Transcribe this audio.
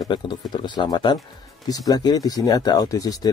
Airbag untuk fitur keselamatan. Di sebelah kiri di sini ada audio system.